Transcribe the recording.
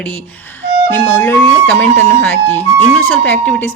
ನಿಮ್ಮ ಒಳ್ಳೊಳ್ಳೆ ಕಮೆಂಟನ್ನು ಹಾಕಿ. ಇನ್ನೂ ಸ್ವಲ್ಪ ಆ್ಯಕ್ಟಿವಿಟೀಸ್.